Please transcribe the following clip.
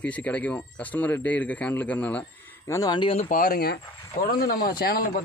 Piece கிடைக்கும். கஸ்டமர்கிட்டே இருக்க handle இருக்கிறனால நீங்கள் வந்து வண்டி வந்து பாருங்கள். தொடர்ந்து நம்ம சேனலில்.